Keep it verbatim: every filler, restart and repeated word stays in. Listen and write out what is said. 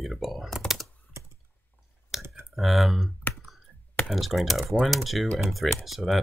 Mutable. Um, and it's going to have one, two, and three. So that.